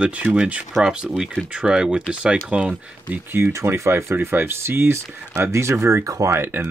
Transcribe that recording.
The 2-inch props that we could try with the Cyclone, the Q2535Cs. These are very quiet, and